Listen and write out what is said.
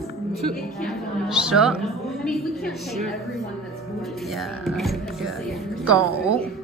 蛇。 Yeah, good. 狗。